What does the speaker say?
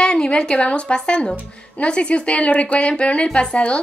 Cada nivel que vamos pasando. No sé si ustedes lo recuerden, pero en el pasado